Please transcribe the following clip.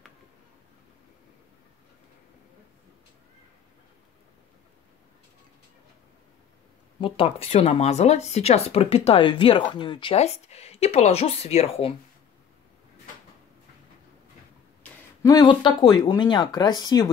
Вот так все намазала. Сейчас пропитаю верхнюю часть и положу сверху. Ну и вот такой у меня красивый.